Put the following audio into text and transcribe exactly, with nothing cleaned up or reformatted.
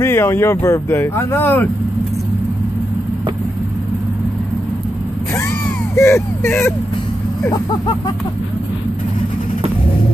Me on your birthday. I know.